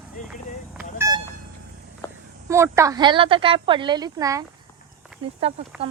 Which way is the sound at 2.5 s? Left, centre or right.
Centre.